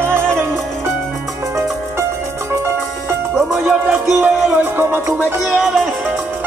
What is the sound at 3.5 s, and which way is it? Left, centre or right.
Music, centre.